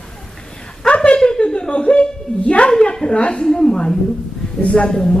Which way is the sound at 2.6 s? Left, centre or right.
Left.